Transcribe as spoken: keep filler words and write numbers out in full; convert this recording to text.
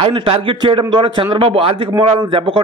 ఆయన టార్గెట్ చేయడం ద్వారా చంద్రబాబు ఆర్థిక మూలాలను దెబ్బ.